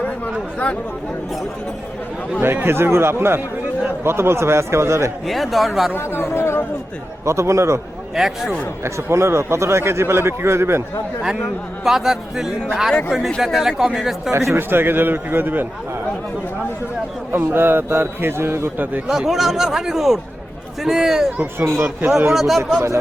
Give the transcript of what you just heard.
ভাই, খেজুর গুড় আপনার? কত বলছে ভাই আজকে বাজারে? 10, 12, 15। কত 15? 100। 115। কত টাকা কেজি পেলে বিক্রি করে দিবেন? বাজার আরো কমে যায় তাহলে কমই ব্যস্ত। 120 টাকা কেজি হলে বিক্রি করে দিবেন। আমরা তার খেজুরের গুড়টা দেখি, খুব সুন্দর খেজুরের গুড় দেখতে পাইলাম।